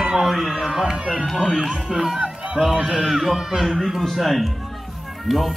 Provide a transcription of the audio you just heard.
Mooie, machtig mooie stunt van onze Job Nievelstein. Job.